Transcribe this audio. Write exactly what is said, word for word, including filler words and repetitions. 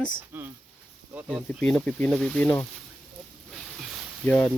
Mm. Yan, pipino, pipino, pipino. Yan.